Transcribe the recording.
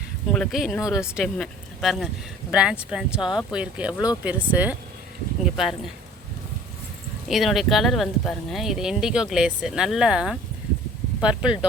உங்களுக்கு இன்னொரு ஸ்டெம்மு பாருங்கள், பிரான்ச் பிரான்ச்சாக போயிருக்கு. எவ்வளோ பெருசு இங்கே பாருங்கள். இதனுடைய கலர் வந்து பாருங்கள், இது இண்டிகோ கிளேஸு, நல்லா பர்பிள்.